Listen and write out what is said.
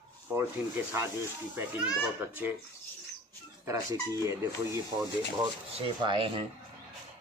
Polythene के साथ जो इसकी पैकिंग बहुत अच्छे तरह से की है। देखो ये पौधे बहुत सेफ आए हैं।